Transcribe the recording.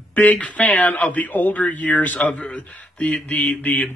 Big fan of the older years of the